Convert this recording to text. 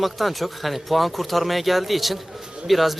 Çok hani puan kurtarmaya geldiği için biraz.